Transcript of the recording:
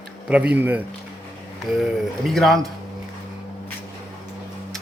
Prawilny emigrant.